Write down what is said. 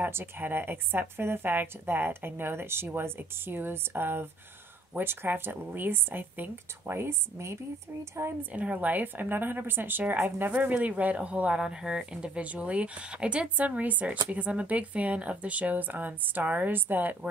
Jacquetta, except for the fact that I know that she was accused of witchcraft at least, I think, twice, maybe three times in her life. I'm not 100% sure. I've never really read a whole lot on her individually. I did some research because I'm a big fan of the shows on Starz that were